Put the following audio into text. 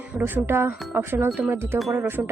রসুনটা অপশনাল, তোমরা দিতেও পারো। রসুনটা।